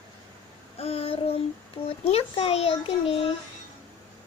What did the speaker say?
Rumputnya kayak gini.